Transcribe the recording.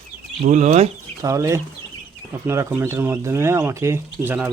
ভুল হয় তাহলে আপনারা কমেন্টের মাধ্যমে আমাকে জানাবেন।